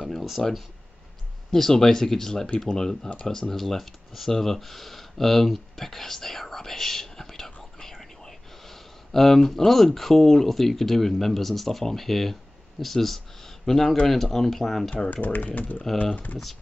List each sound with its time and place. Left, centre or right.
0.1 s a sound: centre
0.4 s speech: centre
7.8 s whispering: centre
9.8 s speech: centre
15.0 s speech: left